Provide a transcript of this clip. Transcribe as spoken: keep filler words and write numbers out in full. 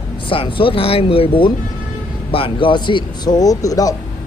Sản xuất hai mười bốn, bản G xịn, số tự động.